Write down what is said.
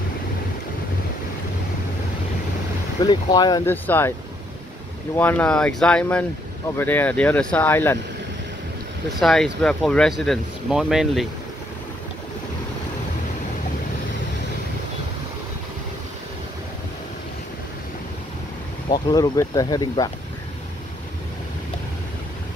Really quiet on this side. You want excitement over there, the other side island. This side is for residents more mainly. Walk a little bit, then heading back.